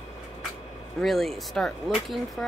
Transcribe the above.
really start looking for